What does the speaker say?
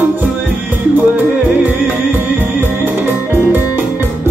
追悔。